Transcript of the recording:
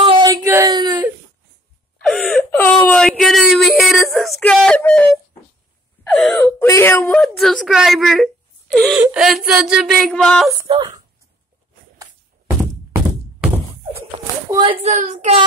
My goodness. Oh my goodness, we hit a subscriber. We hit one subscriber. That's such a big milestone. One subscriber.